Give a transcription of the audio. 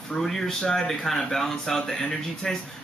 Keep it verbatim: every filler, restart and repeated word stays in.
Fruitier side to kind of balance out the energy taste.